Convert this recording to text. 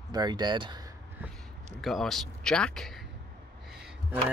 Very dead. We've got our jack.